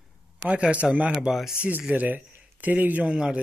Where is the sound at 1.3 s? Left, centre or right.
Centre.